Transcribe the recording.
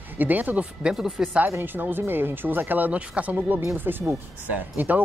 E dentro do Freeside a gente não usa e-mail, a gente usa aquela notificação do globinho do Facebook. Certo. Então eu